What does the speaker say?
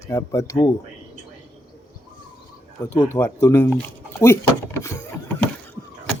ครับปลาทู ปลาทูทอดตัวหนึ่งอุ้ย